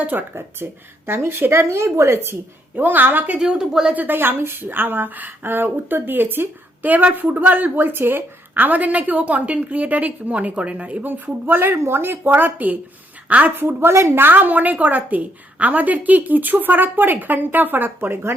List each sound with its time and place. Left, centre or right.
0.0 s a woman's voice: right
0.3 s speech: right
2.7 s a woman's voice: right
3.3 s a woman's voice: centre
3.9 s a woman's voice: right
11.0 s a woman's voice: right
13.6 s a woman's voice: right